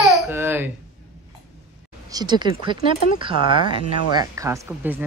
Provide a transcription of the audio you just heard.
Okay. She took a quick nap in the car, and now we're at Costco Business.